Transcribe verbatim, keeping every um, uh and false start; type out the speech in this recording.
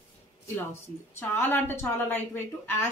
ఇలా వస్తుంది. చాలా అంటే చాలా light weight. Ash.